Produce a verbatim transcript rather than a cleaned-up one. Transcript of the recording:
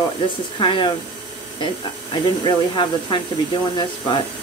This is kind of, I didn't really have the time to be doing this, but.